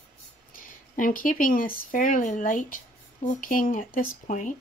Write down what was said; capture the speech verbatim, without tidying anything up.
I'm keeping this fairly light looking at this point.